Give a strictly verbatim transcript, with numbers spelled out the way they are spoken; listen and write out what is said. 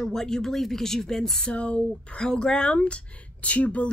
What you believe because you've been so programmed to believe.